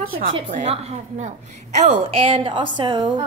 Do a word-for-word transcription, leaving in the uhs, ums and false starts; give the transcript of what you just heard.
Chocolate chips not have milk. Oh, and also.